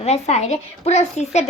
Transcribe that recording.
Vesaire. Burası ise